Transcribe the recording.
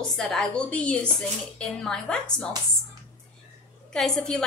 That I will be using in my wax melts. Guys, if you